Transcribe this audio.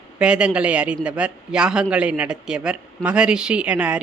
வேதங்களை அறிந்தவர், யாகங்களை நடத்தியவர், மகரிஷி என.